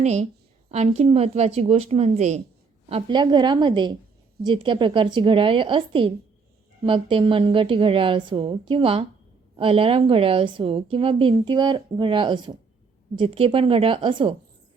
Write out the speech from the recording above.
आणखीन महत्त्वाची गोष्ट म्हणजे आपल्या घरामध्ये जितक्या प्रकारची घड्याळे असतील, मग ते मनगटी घड्याळ असो किंवा अलाराम घड्याळ असो किंवा भिंतीवर घड्याळ असो, जितके पण घड्याळ असो.